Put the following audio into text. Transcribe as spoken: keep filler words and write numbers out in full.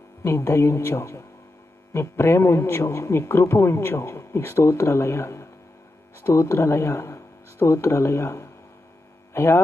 నీ దయ ఉంచావు, నీ ప్రేమ ఉంచావు, నీ కృప ఉంచావు. నీకు స్తోత్రాలయ్యా, స్తోత్రాలయ్యా, స్తోత్రాలయ్యా. అయ్యా.